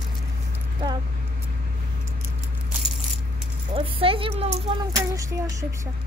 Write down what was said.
Так. Вот с этим домофоном, конечно, я ошибся.